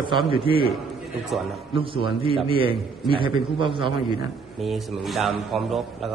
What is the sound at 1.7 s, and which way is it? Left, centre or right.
A man's voice, centre.